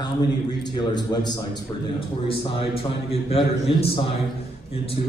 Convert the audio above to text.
How many retailers' websites were down? Inventory side, trying to get better insight into